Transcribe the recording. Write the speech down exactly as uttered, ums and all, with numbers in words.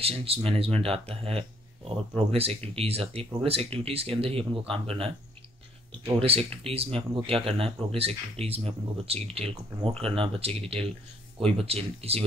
Management आता है और प्रोग्रेस एक्टिविटीज़ आती है। प्रोग्रेस एक्टिविटीज़ के अंदर ही अपन को काम करना है। तो प्रोग्रेस एक्टिविटीज़ में अपन को क्या करना है, प्रोग्रेस एक्टिविटीज़ में अपन को बच्चे की डिटेल को प्रमोट करना है। बच्चे की डिटेल, कोई बच्चे किसी।